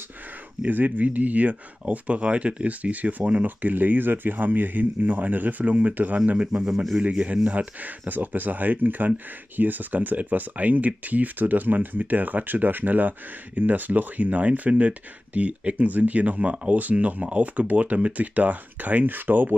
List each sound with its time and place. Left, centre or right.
0.6 s speech: right; by 6.7 s centre
6.7 s a man's voice: centre
7.0 s speech: right